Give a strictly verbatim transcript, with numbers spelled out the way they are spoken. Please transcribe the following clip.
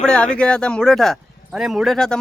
આપણે આવી ગયા હતા મુડેઠા અને મુડેઠા.